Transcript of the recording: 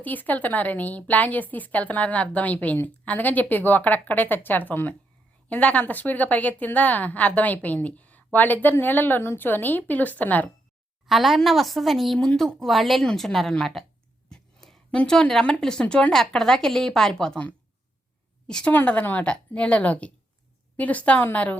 తీసుకెళ్తున్నారని plan చేసి తీసుకెళ్తున్నారని అర్థమైపోయింది. అందుకని చెప్పి ఇదిగో అక్కడక్కడే తచ్చాడుతుంది. ఇందాక అంత స్పీడ్గా పరిగెత్తిందా అర్థమైపోయింది. వాళ్ళిద్దరు నీళ్ళల్లో నుంచొని పిలుస్తున్నారు. అలా అన్నా వస్తుందని ముందు వాళ్ళే నుంచున్నారనమాట. నుంచోని రమ్మని పిలుస్తుంది. చూడండి, అక్కడ దాకా వెళ్ళి పారిపోతుంది. ఇష్టం ఉండదనమాట నీళ్ళలోకి. పిలుస్తూ ఉన్నారు.